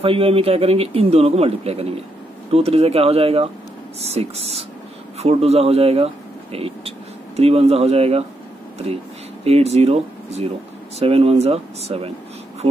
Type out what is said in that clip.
FIUI में क्या करेंगे, इन दोनों को मल्टीप्लाई करेंगे। 2 3 से क्या हो जाएगा 6, 4 2 हो जाएगा 8, 3 1 हो जाएगा 3, 8 0 0, 7 1 7, 4।